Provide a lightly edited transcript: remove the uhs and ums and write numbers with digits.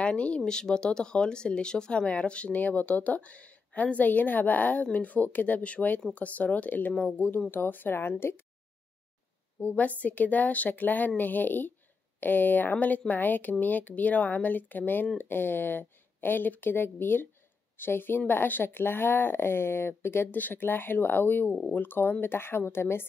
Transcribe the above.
يعني مش بطاطا خالص، اللي يشوفها ما يعرفش ان هي بطاطا. هنزينها بقى من فوق كده بشوية مكسرات اللي موجود ومتوفر عندك، وبس كده شكلها النهائي. عملت معايا كمية كبيرة، وعملت كمان قالب كده كبير. شايفين بقى شكلها، بجد شكلها حلو قوي، والقوام بتاعها متماسك.